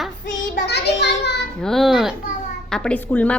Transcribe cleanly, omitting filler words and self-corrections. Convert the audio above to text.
હા, આપણી સ્કૂલમાં.